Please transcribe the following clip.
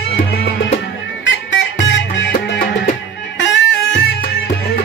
(no speech)